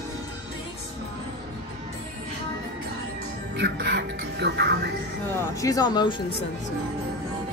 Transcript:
You kept your promise. Oh, she's all motion sensor.